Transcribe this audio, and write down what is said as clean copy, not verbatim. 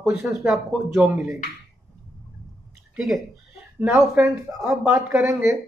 Positions पे आपको job मिलेगी। ठीक है, now friends अब बात करेंगे।